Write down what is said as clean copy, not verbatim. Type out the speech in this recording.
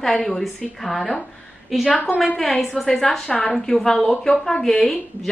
Anteriores ficaram. E já comentem aí se vocês acharam que o valor que eu paguei,